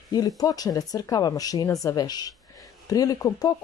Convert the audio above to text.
Ili počne da crkava mašina za veš. Prilikom